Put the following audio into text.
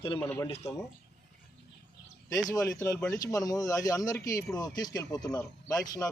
మనం పండిస్తాము. దేశవాళీ విత్తనాలు పండించి మనము అది అందరికీ ఇప్పుడు తీసుకెళ్ళిపోతున్నారు. బ్యాగ్స్.